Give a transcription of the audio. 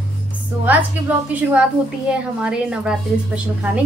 सो आज के ब्लॉग की शुरुआत होती है हमारे नवरात्रि स्पेशल खाने।